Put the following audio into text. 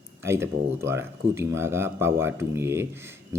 အဲ့ဒီသဘောကိုသွားတာ။အခုဒီမှာက power တူနေတယ်။